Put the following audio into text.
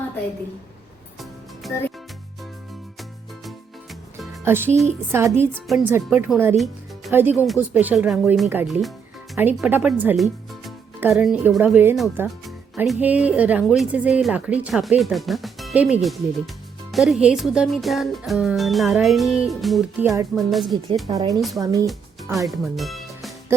पाहता येतील. तर अशी साधीच पण झटपट होणारी हळदी कुंकू स्पेशल रांगोळी मी काढली आणि पटापट झाली, कारण एवढा वेळ नव्हता. आणि हे रांगोळीचे जे लाकडी छापे येतात ना, हे मी घेतलेले. तर हे सुद्धा मी त्या नारायणी मूर्ती आर्टमधनंच घेतलेत, नारायणी स्वामी आर्टमधनं. तर.